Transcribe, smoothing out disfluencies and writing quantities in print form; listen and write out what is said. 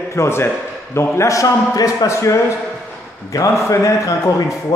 Closet. Donc la chambre très spacieuse, grande fenêtre encore une fois.